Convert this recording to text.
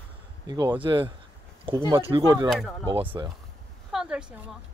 이거 어제 고구마 줄거리랑 먹었어요. 放这儿行吗？